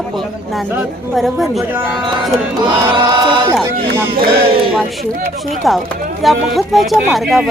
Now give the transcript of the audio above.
Nanded, Parbhani, Shirpur, Chopra, Nagpur, Washim, Shegaon या महत्त्वाच्या मार्गावर.